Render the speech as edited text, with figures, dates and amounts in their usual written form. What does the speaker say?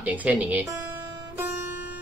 อย่างเช่นอย่างนี้